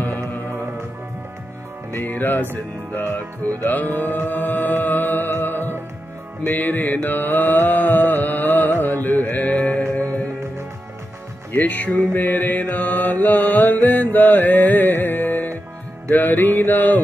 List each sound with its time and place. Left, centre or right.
0.5 s music: right
1.9 s music: left
2.5 s mantra: left
3.9 s music: left
9.6 s mantra: left
11.5 s music: left
16.1 s mantra: left